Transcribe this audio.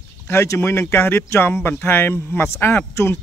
ហើយជាមួយនឹងការរៀបចំបន្ថែមមកស្អាតជូន។